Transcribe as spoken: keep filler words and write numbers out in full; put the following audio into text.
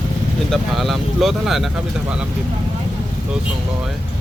อินทผลัมโลเท่าไหร่นะครับอินทผลัมดิบ โลสองร้อย